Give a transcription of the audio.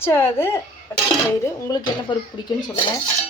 அது பச்சை பயிறு. உங்களுக்கு என்ன பருப்பு பிடிக்கும்னு சொல்லுங்கள்.